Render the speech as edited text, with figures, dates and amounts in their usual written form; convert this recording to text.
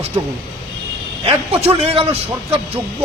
নষ্ট করুন। এক বছর লেগে গেল সরকার যোগ্য।